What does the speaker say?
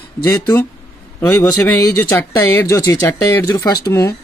ଯେହେତୁ ରହିବ, ସେ ପାଇଁ ଏଇ ଯେଉଁ ଚାରିଟା ଏଡ୍ଜ ଅଛି, ଚାରିଟା ଏଡ୍ଜରୁ ଫାଷ୍ଟ ମୁଁ।